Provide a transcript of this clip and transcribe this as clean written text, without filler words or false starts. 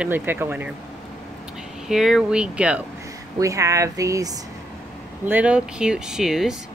Randomly pick a winner. Here we go. We have these little cute shoes.